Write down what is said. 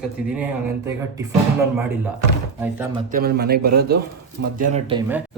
ಕತ್ತಿದ್ದೀನಿ. ಹಾಗಂತ ಈಗ ಟಿಫನ್ ನಾನು ಮಾಡಿಲ್ಲ, ಆಯಿತಾ? ಮತ್ತೆ ಆಮೇಲೆ ಮನೆಗೆ ಬರೋದು ಮಧ್ಯಾಹ್ನ ಟೈಮೇ.